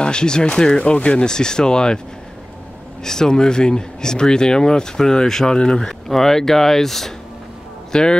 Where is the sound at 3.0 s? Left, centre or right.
Centre.